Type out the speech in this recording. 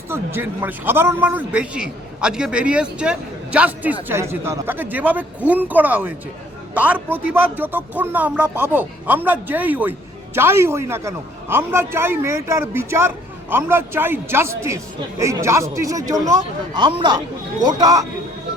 তো যে মানে সাধারণ মানুষ বেশি আজকে বেরিয়ে এসছে, জাস্টিস চাইছে তারা। তাকে যেভাবে খুন করা হয়েছে তার প্রতিবাদ যতক্ষণ না আমরা পাবো, আমরা যেই হই যাই হই না কেন, আমরা চাই মেয়েটার বিচার, আমরা চাই জাস্টিস। এই জাস্টিসের জন্য আমরা গোটা।